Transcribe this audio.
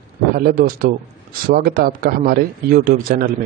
Hello दोस्तों, स्वागत है आपका हमारे YouTube channel में।